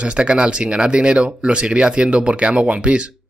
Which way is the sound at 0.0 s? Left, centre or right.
Right.